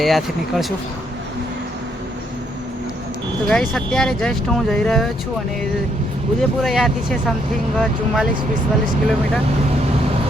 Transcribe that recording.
અહીંયાથી નીકળશું. તો ગાઈસ, અત્યારે જસ્ટ હું જઈ રહ્યો છું અને ઉદયપુર અહીંયાથી છે સમથિંગ 44-45 કિલોમીટર.